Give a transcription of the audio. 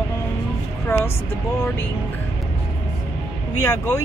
Don't cross the boarding. We are going.